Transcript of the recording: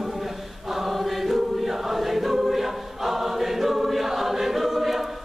Alleluia, alleluia, alleluia, alleluia.